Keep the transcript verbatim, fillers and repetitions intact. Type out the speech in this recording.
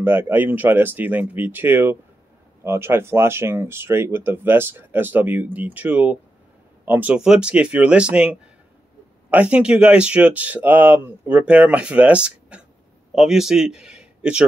Back. I even tried S D Link V two, uh, tried flashing straight with the V E S C S W D tool. Um, so Flipsky, if you're listening, I think you guys should um, repair my V E S C. Obviously, it's your